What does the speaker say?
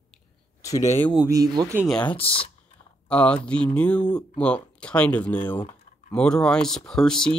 Today we'll be looking at the new, well, kind of new, motorized Percy